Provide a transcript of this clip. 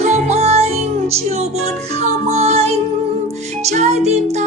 Không anh, chiều buồn không anh, trái tim ta.